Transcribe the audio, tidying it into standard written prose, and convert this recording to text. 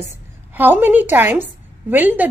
How many times will the